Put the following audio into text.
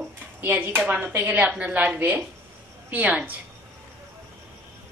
পেঁয়াজিটা বানাতে গেলে আপনার লাগবে পেঁয়াজ।